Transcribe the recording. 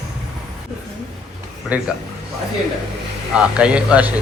ഇവിടെ ഇരിക്കാം. ആ കൈ വാഷ്.